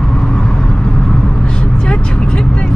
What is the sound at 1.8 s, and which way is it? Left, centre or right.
Vehicle, left.